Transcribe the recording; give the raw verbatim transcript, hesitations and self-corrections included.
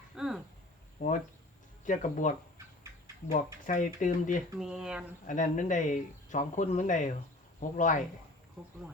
อือ โอ้เจ้ากับบวก บวกใส่ตืมดิ แมน อันนั้นมันได้สองคนมันได้หกร้อย หกร้อย